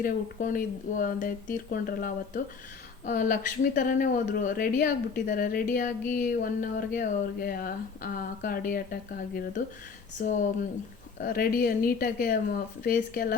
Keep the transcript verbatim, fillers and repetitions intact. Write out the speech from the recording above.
ಉಟ್ಕೊಂಡಿದ್ದು ಅದೇ ತೀರ್ಕೊಂಡ್ರಲ್ಲ ಅವತ್ತು ಲಕ್ಷ್ಮಿ ಥರನೇ ಹೋದರು. ರೆಡಿ ಆಗಿಬಿಟ್ಟಿದ್ದಾರೆ. ರೆಡಿಯಾಗಿ ಒನ್ ಅವರ್ಗೆ ಅವ್ರಿಗೆ ಕಾರ್ಡಿ ಅಟ್ಯಾಕ್ ಆಗಿರೋದು. ಸೊ ರೆಡಿ ನೀಟಾಗಿ ಫೇಸ್ಗೆಲ್ಲ.